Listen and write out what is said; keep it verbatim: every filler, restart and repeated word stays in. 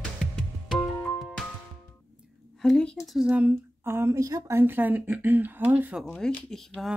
Hallöchen zusammen. Ähm, ich habe einen kleinen Haul für euch. Ich war